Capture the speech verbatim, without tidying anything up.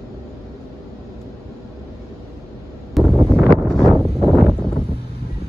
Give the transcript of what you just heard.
(no speech)